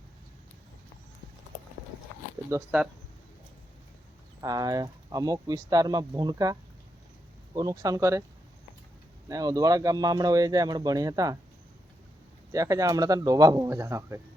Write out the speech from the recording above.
તો દોસ્તાર, આ અમુક વિસ્તારમાં ભૂનકા બહુ નુકસાન કરે ને. ઉદવાડા ગામમાં હમણાં વહી જાય, હમણાં ભણી હતા ત્યાં ખાલી હમણાં ત્યાં ડોબા બહુ જાણા હોય.